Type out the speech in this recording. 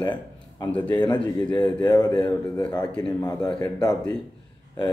அந்த எனர்ஜிக்கு தேவ தேவ Hakini Mata, head of the.